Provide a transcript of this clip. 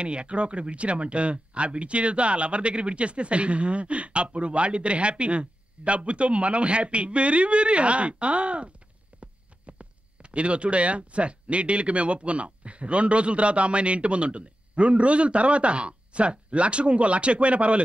ఎక్కడో అక్కడ విడిచిరామంట. ఆ విడిచేదేదో ఆ లవర్ దగ్గర విడిచేస్తే సరి, అప్పుడు వాళ్ళిద్దరు హ్యాపీ, డబ్బుతో మనం happy, very very happy. ఇదిగో చూడయ్యా సార్, నీ డీల్కి మేము ఒప్పుకున్నాం. 2 రోజుల తర్వాత అమ్మాయి నీ ఇంటి ముందు ఉంటుంది. 2 రోజుల తర్వాత? సార్, లక్షకు ఇంకో లక్ష ఎక్కువైనా పర్వాలేదు.